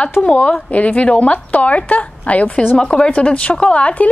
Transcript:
Tumor, ele virou uma torta. Aí eu fiz uma cobertura de chocolate e ele